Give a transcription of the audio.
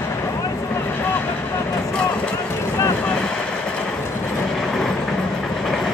Давай сюда, плохо, куда пошел?